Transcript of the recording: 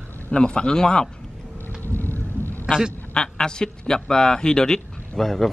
Là một phản ứng hóa học. Axit gặp hydrit. Và.